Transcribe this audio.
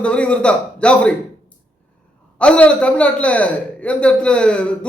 இவர் தான் ஜாஃப்ரி. அதனால தமிழ்நாட்டில் எந்த இடத்துல